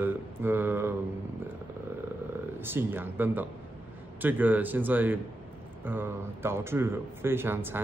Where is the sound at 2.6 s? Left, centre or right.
Centre.